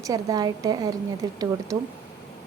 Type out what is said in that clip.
ചെറുതായിട്ട് അരിഞ്ഞത് ഇട്ട് കൊടുത്തു.